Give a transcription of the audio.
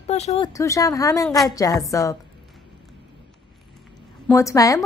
باشه و توش هم همین‌قدر جذاب. مطمئن.